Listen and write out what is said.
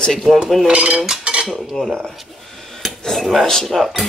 Take one banana, we're going to smash it up.